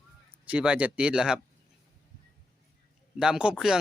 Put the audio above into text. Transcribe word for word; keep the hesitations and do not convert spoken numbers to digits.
คิดว่าจะติดแล้วครับ ดำครบเครื่อง